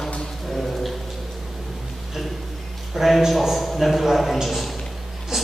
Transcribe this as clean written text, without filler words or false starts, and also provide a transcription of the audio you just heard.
the range of nebular ages. This